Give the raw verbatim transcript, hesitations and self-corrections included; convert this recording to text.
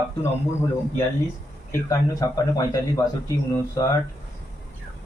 প্রাপ্ত নম্বর হলো বিয়াল্লিশ, একান্ন, ছাপ্পান্ন, পঁয়তাল্লিশ, বাষট্টি, উনষাট।